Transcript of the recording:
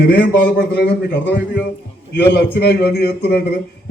నేనేం బాధపడతలేదని మీకు అర్థమైంది కదా. ఇవాళ వచ్చినా ఇవన్నీ చేస్తున్నట్టు.